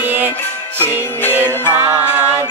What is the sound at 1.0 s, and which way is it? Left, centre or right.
Music, left.